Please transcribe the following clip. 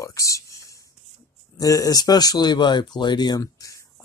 Books, especially by Palladium.